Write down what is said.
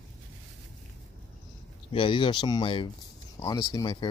Yeah, these are some of my, honestly, my favorite.